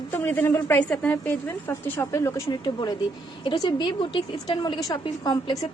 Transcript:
একদম রিজনেবল প্রাইসে আপনারা পেয়ে যাবেন। ফার্স্টে শপের লোকেশন একটু বলে দিই। এটা হচ্ছে B boutiques, eastern Mallika shopping কমপ্লেক্সের।